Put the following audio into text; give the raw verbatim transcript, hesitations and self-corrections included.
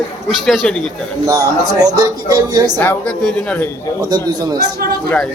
উঠতে চলে গেছে তারা। না, আমরা ওদের কি কেউ ইয়ে হয়েছে? হ্যাঁ, ওকে দুইজনের হয়ে গেছে। ওদের দুজন হয়েছে। পুরাই।